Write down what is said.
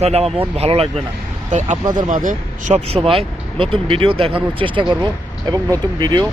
তাহলে আমার মন ভালো লাগবে না। তাই আপনাদের মাঝে সব সময় নতুন ভিডিও দেখানোর চেষ্টা করব এবং নতুন ভিডিও।